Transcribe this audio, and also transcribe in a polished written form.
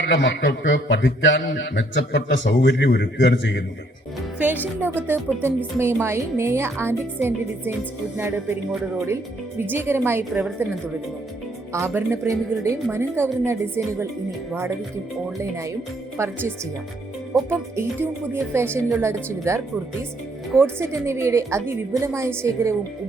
മക്കൾക്ക് പഠിക്കാൻ മെച്ചപ്പെട്ട സൗകര്യം ഒരുക്കുകയാണ് ചെയ്യുന്നത്. ഫാഷൻ ലോകത്ത് പുത്തൻ വിസ്മയമായി നേയ antiques and designs Koottanad Peringode റോഡിൽ വിജയകരമായി പ്രവർത്തനം തുടരുന്നു. ആഭരണ പ്രേമികളുടെ മനം കവരുന്ന ഡിസൈനുകൾ ഇനി വാടകയ്ക്കും ഓൺലൈനായും പർച്ചേസ് ചെയ്യാം. ഒപ്പം ഏറ്റവും പുതിയ ഫാഷനിലുള്ള ചുരിദാർ, കുർത്തീസ്, കോഡ് സെറ്റ് എന്നിവയുടെ അതിവിപുലമായ ശേഖരവും.